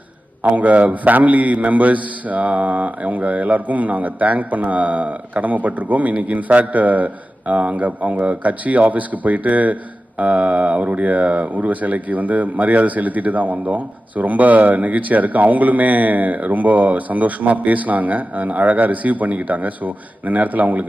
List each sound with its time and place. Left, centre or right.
0.4 s a man's voice: right